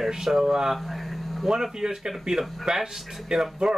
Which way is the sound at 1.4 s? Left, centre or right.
Centre.